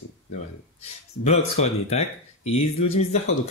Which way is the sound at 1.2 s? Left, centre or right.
Centre.